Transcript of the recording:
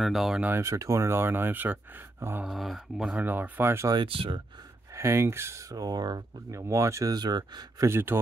$100 knives or $200 knives or $100 flashlights or hanks or, you know, watches or fidget toys.